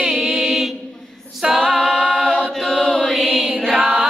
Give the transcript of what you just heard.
Sou tu ingrato.